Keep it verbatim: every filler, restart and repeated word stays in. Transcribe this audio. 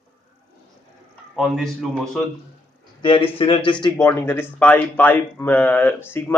on this LUMO. So there is synergistic bonding, that is pi pi uh, sigma.